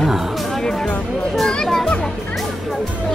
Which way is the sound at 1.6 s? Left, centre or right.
Centre.